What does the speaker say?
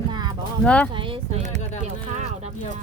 นาบอก เนอะ ใช้ใส่เกี่ยวข้าวดำนา